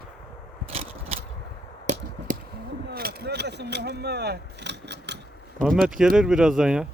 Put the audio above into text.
Muhammed neredesin Muhammed? Muhammed gelir birazdan ya.